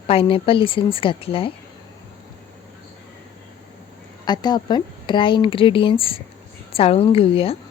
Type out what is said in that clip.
Pineapple essence घातला आहे. आता आपण ड्राय इन्ग्रेडियंट्स चाळून घेऊया.